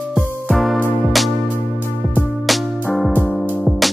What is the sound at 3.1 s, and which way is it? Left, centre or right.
Music, left.